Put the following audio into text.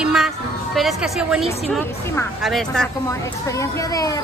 Más, pero es que ha sido buenísimo. A ver, está. O sea, como experiencia de